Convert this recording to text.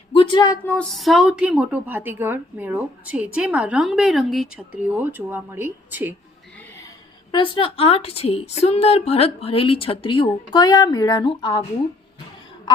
ગુજરાતનો સૌથી મોટો ભાતીગળ મેળો છે, જેમાં રંગબેરંગી છત્રીઓ જોવા મળે છે. પ્રશ્ન 8 છે, સુંદર ભરત ભરેલી છત્રીઓ કયા મેળાનું આગવું?